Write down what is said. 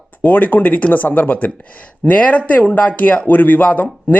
ഓടിക്കൊണ്ടിരിക്കുന്ന സന്ദർഭത്തിൽ നേരത്തെ ഉണ്ടാക്കിയ ഒരു വിവാദം.